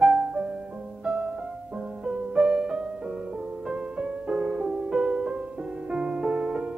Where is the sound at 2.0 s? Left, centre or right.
Centre.